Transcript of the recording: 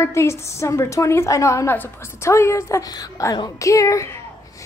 Birthday is December 20th. I know I'm not supposed to tell you guys that. I don't care.